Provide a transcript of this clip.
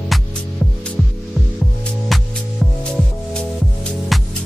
(no speech)